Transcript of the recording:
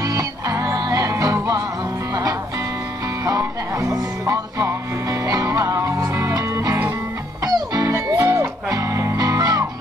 I am the one. Come dance on the floor and round.